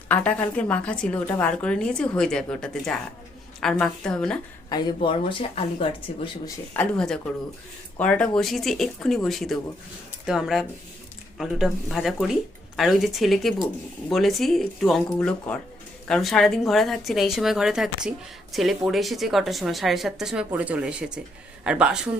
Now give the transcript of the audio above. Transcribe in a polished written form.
আটা কালকে মাখা ছিল, ওটা বার করে নিয়েছি, হয়ে যাবে ওটাতে, যা আর মাখতে হবে না। আর এই যে বরমশাই আলু কাটছে বসে বসে, আলু ভাজা করবো। কড়াটা বসিয়েছি, এক্ষুনি বসিয়ে দেবো। তো আমরা আলুটা ভাজা করি। আর ওই যে ছেলেকে বলেছি একটু অঙ্কগুলো কর, কারণ সারাদিন ঘরে থাকছি না, এই সময় ঘরে থাকছি। ছেলে পড়ে এসেছে কটার সময়, 7:30টার সময় পড়ে চলে এসেছে। আর বাসন।